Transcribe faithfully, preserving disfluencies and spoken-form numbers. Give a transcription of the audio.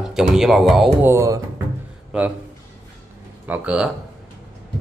Trùng với màu gỗ luôn, màu cửa.